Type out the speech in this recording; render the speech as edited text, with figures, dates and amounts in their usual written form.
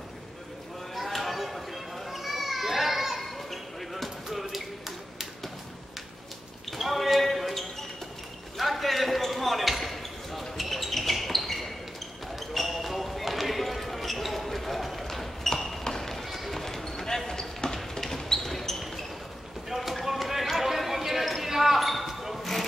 Nacka IFK Malin.